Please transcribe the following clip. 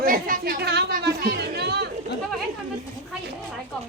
สีขาวมาแบบนี้เลยเนาะ ทำไมเอ๊ะทำไมของใครอีกหลายกล่อง